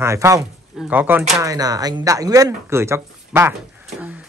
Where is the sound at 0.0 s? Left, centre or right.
Centre.